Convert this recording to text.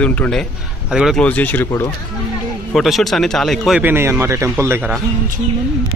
ఉంటుండే, అది కూడా క్లోజ్ చేసిర్రు ఇప్పుడు. ఫోటోషూట్స్ అన్నీ చాలా ఎక్కువ అయిపోయినాయి అనమాట టెంపుల్ దగ్గర.